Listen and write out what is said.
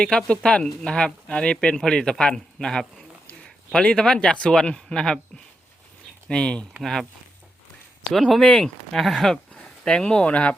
ดีครับทุกท่านนะครับ อันนี้เป็นผลิตภัณฑ์นะครับ ผลิตภัณฑ์จากสวนนะครับ นี่นะครับ สวนผมเองนะครับ แตงโมนะครับ